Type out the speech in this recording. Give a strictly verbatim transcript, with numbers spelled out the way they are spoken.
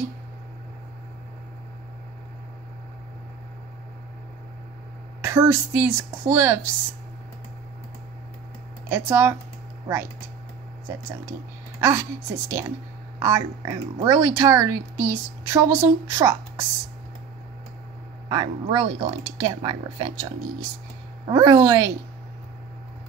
Curse these cliffs. It's all right, said seventeen. Ah, said Stan. I am really tired of these troublesome trucks. I'm really going to get my revenge on these. Really?